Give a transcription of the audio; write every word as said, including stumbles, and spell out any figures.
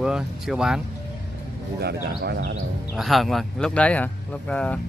Chưa bán. Bây giờ thì chả có giá đâu. À, vâng, lúc đấy hả? Lúc uh...